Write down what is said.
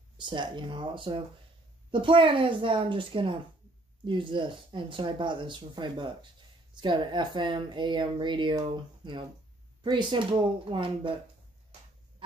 set, you know. So the plan is that I'm just gonna use this, and so I bought this for $5. It's got an FM, AM radio, you know, pretty simple one, but